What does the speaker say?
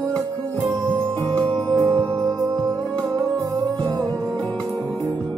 रखूं।